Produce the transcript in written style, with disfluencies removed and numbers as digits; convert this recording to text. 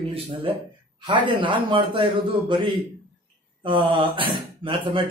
ಇಂಗ್ಲಿಷ್ನಲ್ಲೇ. ಹಾಗೆ ನಾನು ಮಾಡ್ತಾ ಇರೋದು ಬರೀ ಮ್ಯಾಥಮೆಟಿಕ್ಸ್.